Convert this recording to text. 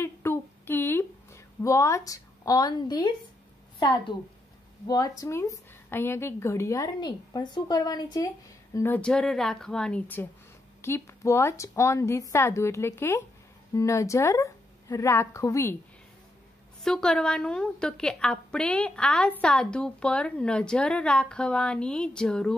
To keep watch on this sadhu. Watch means અહીંયા કંઈ ઘડિયાળ નહીં, પણ શું કરવાની છે? નજર રાખવાની છે. Keep watch on this sadhu એટલે કે નજર રાખવી. શું કરવાનું? તો કે આપણે આ સાધુ પર નજર રાખવાની જરૂર.